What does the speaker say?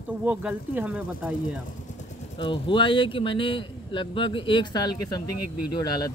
तो वो गलती हमें बताइए आप। हुआ ये कि मैंने लगभग एक साल के समथिंग एक वीडियो डाला।